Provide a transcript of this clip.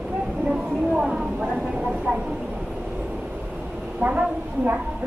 中央にお乗せください。長口や。